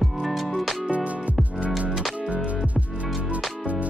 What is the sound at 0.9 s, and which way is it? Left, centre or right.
Music, right.